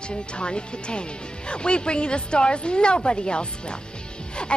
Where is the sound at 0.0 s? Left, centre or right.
Left.